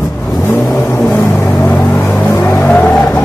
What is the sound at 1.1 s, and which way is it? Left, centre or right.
Vehicle, left.